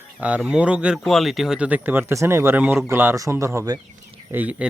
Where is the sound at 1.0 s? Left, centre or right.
Centre.